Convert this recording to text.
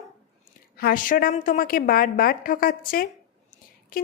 হাস্যরাম তোমাকে বারবার ঠকাচ্ছে।